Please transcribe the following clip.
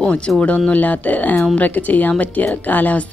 ചൂടൊന്നുമില്ലാത്ത ഉംറയൊക്കെ ചെയ്യാൻ പറ്റിയ കാലാവസ്ഥ.